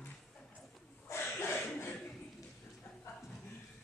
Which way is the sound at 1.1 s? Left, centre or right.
Left.